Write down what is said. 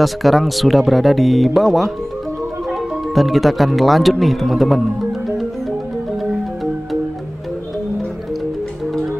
Sekarang sudah berada di bawah dan kita akan lanjut nih teman-teman.